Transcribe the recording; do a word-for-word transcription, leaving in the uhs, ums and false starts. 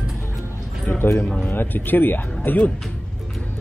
Ito yung mga chichirya. Ayun!